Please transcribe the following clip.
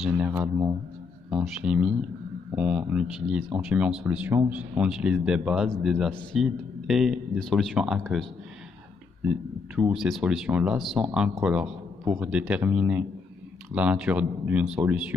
Généralement, en chimie, on utilise, en chimie en solution, on utilise des bases, des acides et des solutions aqueuses. Toutes ces solutions-là sont incolores. Pour déterminer la nature d'une solution,